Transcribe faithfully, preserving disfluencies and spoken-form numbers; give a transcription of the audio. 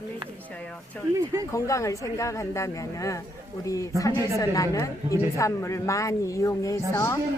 해주셔요. 저 건강을 생각한다면은 우리 산에서 나는 임산물을 많이 이용해서.